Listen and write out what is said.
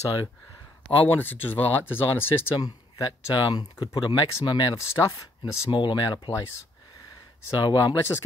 So I wanted to design a system that could put a maximum amount of stuff in a small amount of place. So let's just